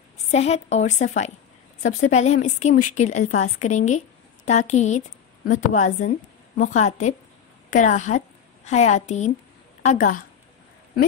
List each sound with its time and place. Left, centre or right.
0.3 s a woman's voice: left